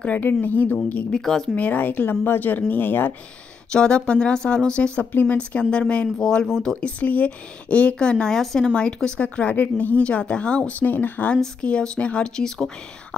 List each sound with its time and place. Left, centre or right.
0.0 s speech: left
1.2 s speech: centre
1.5 s speech: left
3.7 s speech: centre
5.1 s speech: left
5.6 s speech: centre
11.6 s speech: centre